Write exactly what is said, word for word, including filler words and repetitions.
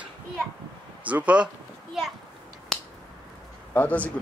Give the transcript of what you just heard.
Ja. Super? Ja. Ja, das sieht gut.